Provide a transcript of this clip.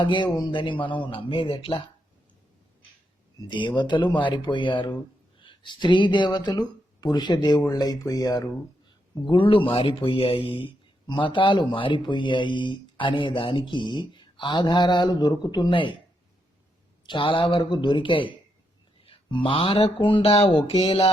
ఉందని మనం నమ్మేదెట్లా? దేవతలు మారిపోయారు, స్త్రీ దేవతలు పురుష దేవుళ్ళైపోయారు, గుళ్ళు మారిపోయాయి, మతాలు మారిపోయాయి అనే దానికి ఆధారాలు దొరుకుతున్నాయి, చాలా వరకు దొరికాయి. మారకుండా ఒకేలా.